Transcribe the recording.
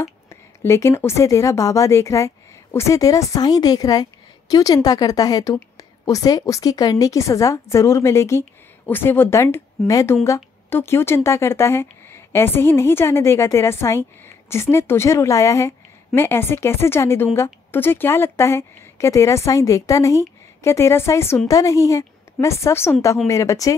लेकिन उसे तेरा बाबा देख रहा है, उसे तेरा साईं देख रहा है। क्यों चिंता करता है तू? उसे उसकी करने की सज़ा ज़रूर मिलेगी, उसे वो दंड मैं दूंगा। तू क्यों चिंता करता है? ऐसे ही नहीं जाने देगा तेरा साईं, जिसने तुझे रुलाया है। मैं ऐसे कैसे जाने दूंगा? तुझे क्या लगता है, क्या तेरा साईं देखता नहीं? क्या तेरा साईं सुनता नहीं है? मैं सब सुनता हूँ मेरे बच्चे।